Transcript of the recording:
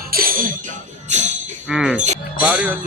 ಬಾರಿ ಒಂಜಿ.